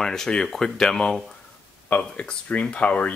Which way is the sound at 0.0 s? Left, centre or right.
Centre.